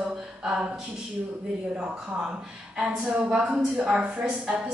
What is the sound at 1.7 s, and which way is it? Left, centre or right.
Speech, right.